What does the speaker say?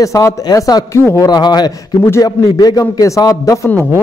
साथ ऐसा क्यों हो रहा है कि मुझे अपनी बेगम के साथ दफन होना।